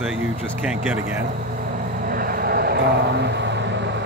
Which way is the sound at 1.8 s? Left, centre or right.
Right.